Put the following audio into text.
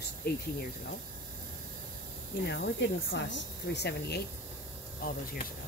18 years ago. You know, it didn't cost $378 all those years ago.